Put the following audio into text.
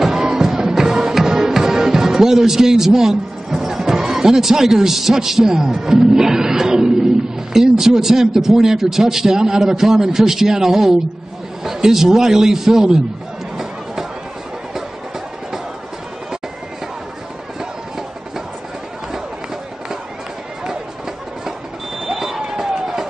Weathers gains one, and a Tigers touchdown. In to attempt the point after touchdown out of a Carmen Christiana hold is Riley Philman.